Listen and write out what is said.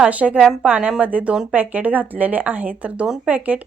600 gram पाण्यामध्ये 2 packet घातलेले आहे. तर 2 पॅकेट.